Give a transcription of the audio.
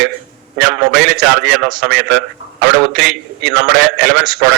ഞാൻ mobile charge ചെയ്യുന്ന സമയത്ത് അവിടെ ഒത്തിരി ഈ നമ്മുടെ എലമെന്റ്സ് പ്രോഡക്റ്റ്.